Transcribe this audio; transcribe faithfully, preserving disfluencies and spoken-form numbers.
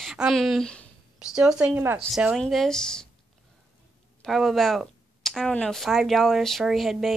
I'm still thinking about selling this. Probably about, I don't know, five dollars furry head base.